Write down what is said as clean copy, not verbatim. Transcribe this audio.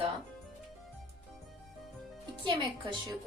2 yemek kaşığı.